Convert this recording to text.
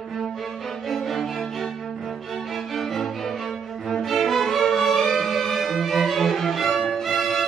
(no speech)